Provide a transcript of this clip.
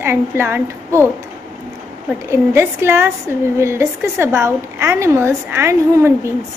And plant both. But in this class we will discuss about animals and human beings.